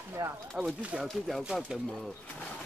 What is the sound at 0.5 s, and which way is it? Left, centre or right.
Speech, centre.